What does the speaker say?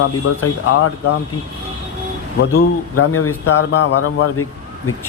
બીબલ સહિત 8 ગામથી વધુ ગ્રામ્ય વિસ્તારમાં વારંવાર.